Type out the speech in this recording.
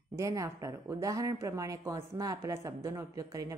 Then after, ઉદાહરણ પ્રમાણે કૌંસમાં આપેલા શબ્દોનો ઉપયોગ કરીને.